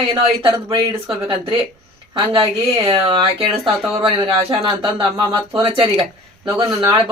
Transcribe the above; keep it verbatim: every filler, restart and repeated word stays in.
ಏನೋ ಈ ಥರದ್ ಬಳಿ ಇಡಿಸ್ಕೋಬೇಕಂತ್ರಿ. ಹಂಗಾಗಿ ಆಕೆ ಇಡಿಸ್ತಾವ ತಗೋರ್ವ ನಿನಗೆ ಆಶಾನ ಅಂತಂದು ಅಮ್ಮ ಮತ್ತೆ ಫೋನ್ ಹಚ್ಚಾರ ಈಗ ಲಗೋನ ನಾಳೆ.